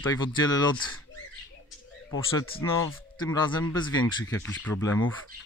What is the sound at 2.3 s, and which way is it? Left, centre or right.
Speech, centre.